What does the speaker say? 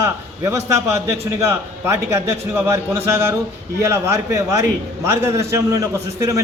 వ్యవస్థాపక అధ్యక్షునిగా, పార్టీకి అధ్యక్షునిగా వారు కొనసాగారు. ఇవాళ వారి మార్గదర్శనంలోని ఒక సుస్థిరమైన.